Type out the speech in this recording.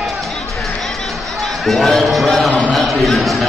Dwight Brown, Matthews.